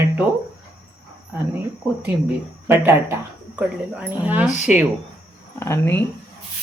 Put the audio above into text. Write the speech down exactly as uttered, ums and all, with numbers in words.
Tomato आणि कोथिंबीर, बटाटा उकडलेलो आणि आणि ह्या शेव आणि.